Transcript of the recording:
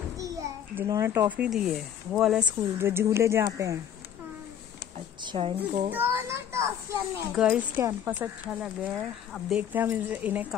जिन्होंने टॉफ़ी दी है वो वाला स्कूल जो झूले जहाँ पे हैं। अच्छा, इनको गर्ल्स कैंपस अच्छा लगा है। अब देखते हैं हम इन्हें।